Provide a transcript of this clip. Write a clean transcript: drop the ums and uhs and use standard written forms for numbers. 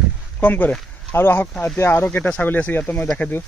কম কৰে। আৰু আহক, এতিয়া আৰু কেইটা ছাগলী আছে ইয়াতে মই দেখাই দিওঁ।